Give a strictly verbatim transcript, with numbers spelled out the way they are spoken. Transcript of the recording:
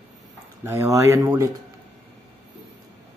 Layawayan mo ulit.